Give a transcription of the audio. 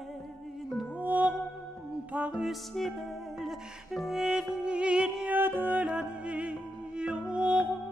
N'auront paru si belles, les vignes de l'année auront.